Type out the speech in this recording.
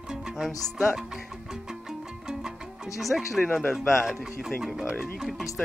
I'm stuck. Which is actually not that bad if you think about it. You could be stuck.